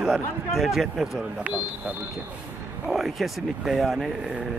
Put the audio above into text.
Tercih etmek zorunda kaldık tabii ki. Ama kesinlikle yani.